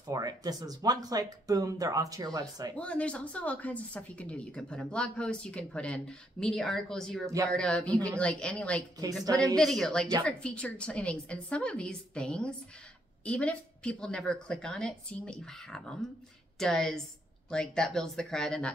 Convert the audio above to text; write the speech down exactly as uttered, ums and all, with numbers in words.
For it. This is one click, boom, they're off to your website. Well, and there's also all kinds of stuff you can do. You can put in blog posts, you can put in media articles you were Yep. part of, you can Mm-hmm. like any, like you Case can put in studies. Yep. video, like different featured things. And some of these things, even if people never click on it, seeing that you have them does like that builds the cred and that